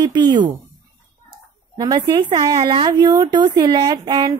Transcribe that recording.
CPU. Number 6, I allow you to select and